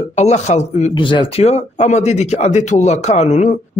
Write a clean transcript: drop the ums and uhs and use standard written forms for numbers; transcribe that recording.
Allah düzeltiyor ama dedi ki Adetullah Kanunu.